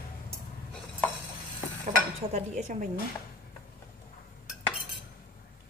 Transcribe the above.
Các bạn cho ra đĩa cho mình nhé.